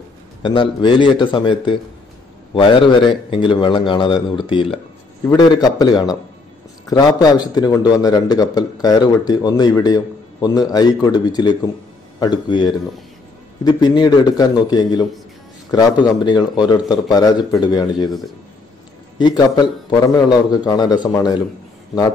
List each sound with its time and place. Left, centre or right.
0.4 s a man's voice: centre
19.1 s a man's voice: centre